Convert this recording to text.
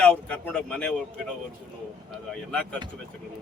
ಅವ್ರು ಕರ್ಕೊಂಡೋಗಿ ಮನೆ ಬಿಡೋವರೆಗೂ ಅದು ಎಲ್ಲ ಖರ್ಚು ವೆಚ್ಚಗಳನ್ನು.